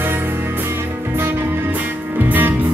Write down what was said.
(no speech)